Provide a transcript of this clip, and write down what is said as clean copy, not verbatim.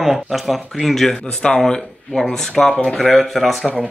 Znaš, onako cringe je da stalno moramo da sklapamo krevet, rasklapamo.